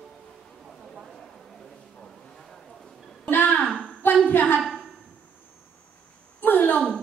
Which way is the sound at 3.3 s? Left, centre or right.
Left.